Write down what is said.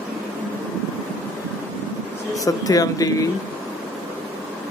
Satyam TV.